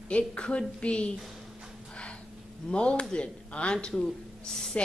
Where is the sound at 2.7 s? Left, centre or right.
Left.